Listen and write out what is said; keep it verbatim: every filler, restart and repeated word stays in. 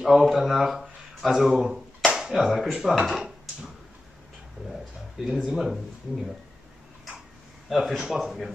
Auch danach. Also, ja, seid gespannt. Alter. Hier, den sehen wir hier. Ja, viel Spaß auf jeden Fall.